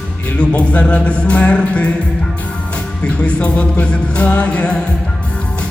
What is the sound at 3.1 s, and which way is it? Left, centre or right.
Music, left.